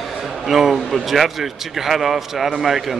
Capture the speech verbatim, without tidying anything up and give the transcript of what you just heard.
You know, but you have to take your hat off to Adamek and.